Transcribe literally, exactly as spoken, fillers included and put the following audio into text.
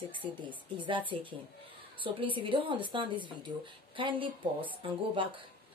sixty days. Is that taken? So please, if you don't understand this video, kindly pause and go back.